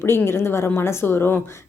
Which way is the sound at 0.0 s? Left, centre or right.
Left.